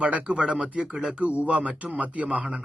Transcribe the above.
வடக்கு, வடமத்திய, கிழக்கு, ஊவா மற்றும் மத்திய மாகாணங்கள்.